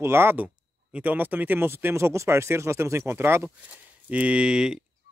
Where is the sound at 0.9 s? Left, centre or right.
Right.